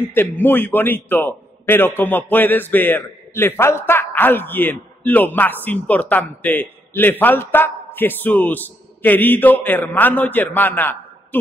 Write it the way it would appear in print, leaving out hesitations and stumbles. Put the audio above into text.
Muy bonito, pero como puedes ver, le falta alguien, lo más importante, le falta Jesús. Querido hermano y hermana,